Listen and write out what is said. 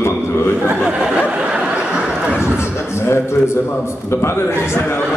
Ty vole. Ne, to je Zeman. To pane režisér.